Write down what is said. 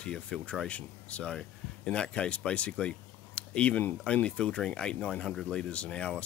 Of filtration. So in that case, basically, even only filtering 800-900 litres an hour.